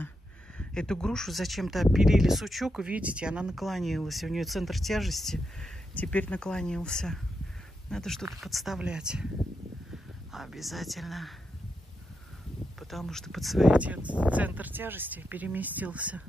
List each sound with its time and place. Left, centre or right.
0.6 s speech: centre
10.3 s speech: centre
12.9 s speech: centre